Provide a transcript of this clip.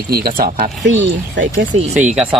กี่กระสอบครับ สี่ใส่แค่สี่ สี่กระสอบ